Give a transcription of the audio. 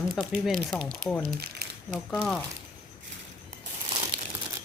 กับพี่เบนสองคน แล้วก็